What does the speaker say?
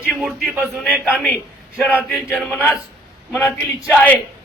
मूर्ती बसवणे कामी शहरातील जनमनास मनातील इच्छा आहे.